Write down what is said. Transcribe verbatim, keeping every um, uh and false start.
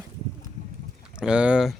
Uh,